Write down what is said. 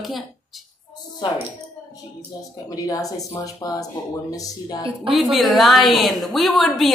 Can't. Sorry. Jesus Christ, mi did a seh smash pass, but when mi see that, we'd be lying. We would be